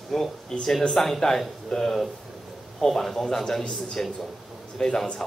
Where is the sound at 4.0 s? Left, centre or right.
Left.